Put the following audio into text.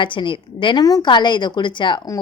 திராட்சை நீர். தினமும் காலை இதை குடித்தா உங்கள்